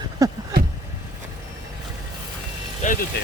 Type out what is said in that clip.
빼도 돼요.